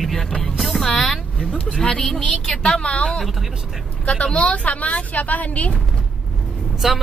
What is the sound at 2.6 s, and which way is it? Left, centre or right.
Speech, left.